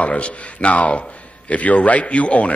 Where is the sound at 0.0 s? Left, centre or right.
Left.